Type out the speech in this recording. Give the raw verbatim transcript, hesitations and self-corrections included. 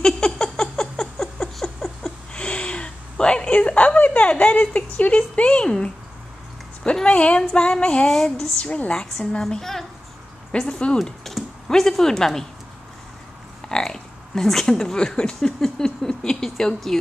What is up with that? That is the cutest thing. Just putting my hands behind my head, just relaxing, mommy. Where's the food? Where's the food, mommy? All right, let's get the food. You're so cute.